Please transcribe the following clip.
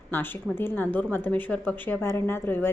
नाशिकमधील नांदूर मध्यमेश्वर पक्षी अभयारण्यात रविवारी.